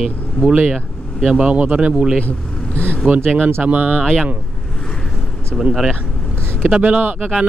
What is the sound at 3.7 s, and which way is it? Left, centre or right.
Speech, right.